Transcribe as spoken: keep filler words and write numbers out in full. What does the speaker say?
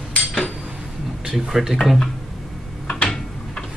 Not too critical.